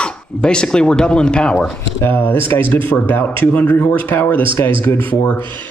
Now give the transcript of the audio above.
Basically, we're doubling the power. This guy's good for about 200 horsepower. This guy's good for